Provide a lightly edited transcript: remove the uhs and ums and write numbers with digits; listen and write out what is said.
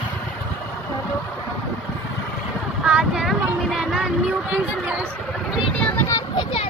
आज है ना मम्मी ने ना new business video बना के।